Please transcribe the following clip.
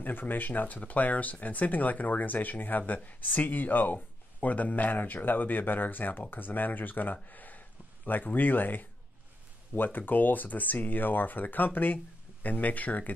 Information out to the players. And same thing like an organization, you have the CEO or the manager. That would be a better example because the manager is going to like relay what the goals of the CEO are for the company and make sure it gets